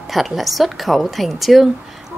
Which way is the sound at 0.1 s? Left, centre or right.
Centre.